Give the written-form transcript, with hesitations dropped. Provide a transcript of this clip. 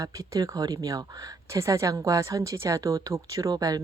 비틀거리며 제사장과 선지자도 독주로